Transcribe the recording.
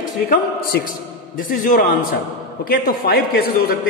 X become 6. This is your answer. Okay, तो 5 cases हो सकते।